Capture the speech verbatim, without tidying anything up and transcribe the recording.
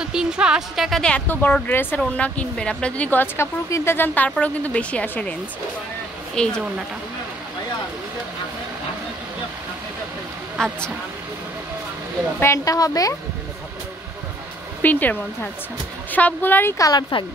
তিনশো আশি টাকা দিয়ে এত বড় ড্রেসের ওড়না কিনবেন, আপনারা যদি গজ কাপড়ও কিনতে যান তারপরেও কিন্তু বেশি আসে রেঞ্জ। এই যে ওড়নাটা, আচ্ছা প্যান্টটা হবে প্রিন্টের মধ্যে। আচ্ছা সবগুলারই কালার থাকবে।